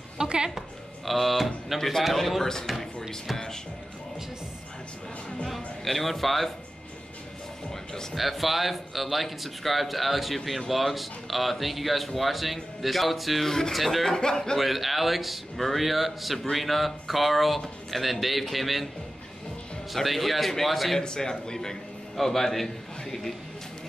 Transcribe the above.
Okay. Get to Number 5, know the anyone? person before you smash. Just, I don't know. Anyone? 5? Just At 5, like and subscribe to Alex European Vlogs. Thank you guys for watching. This go to Tinder with Alex, Maria, Sabrina, Carl, and then Dave came in. So thank you guys for watching. I had to say I'm leaving. Oh, bye, Dave.